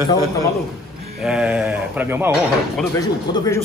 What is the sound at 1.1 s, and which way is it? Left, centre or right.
A man's voice, centre.